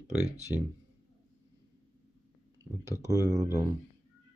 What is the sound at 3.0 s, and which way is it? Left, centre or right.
Speech, centre.